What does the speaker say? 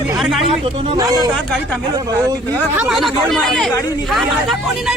अरे गाडी गाडी थांबेल होती. हा माझा कोणी नाही. गाडी हा माझा कोणी नाही.